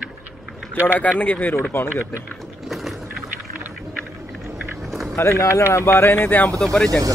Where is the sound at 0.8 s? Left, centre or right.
Left.